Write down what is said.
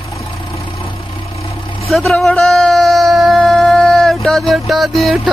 17 बड़े उठा दे उठा दे।